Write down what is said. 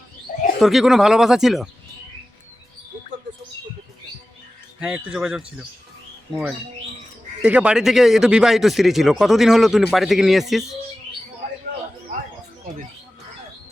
তোর কি কোনো ভালোবাসা ছিল? হ্যাঁ, একটু যোগাযোগ ছিল মোবাইলে। একে বাড়ি থেকে, এ তো বিবাহিত স্ত্রী ছিল, কতদিন হলো তুই বাড়ি থেকে নিয়ে এসেছিস? কদিন?